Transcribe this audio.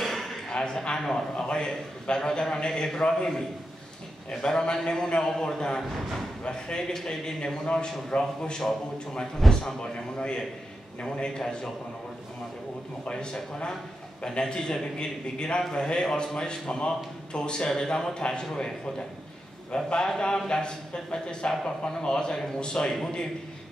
از انار آقای برادران ابراهیمی برای من نمونه آوردن و خیلی خیلی نمونه‌هاشون راهگشا بود، چون من تونستم با نمونه که از ژاپن اومده بود مقایسه کنم و نتیجه بگیرم و هی آزمایش با ما توسعه بدم و تجربه خودم. و بعدم در خدمت سرکار خانم آذر موسایی بودیم.